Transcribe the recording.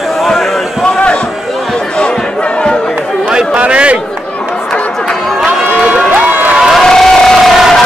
Right, Barry!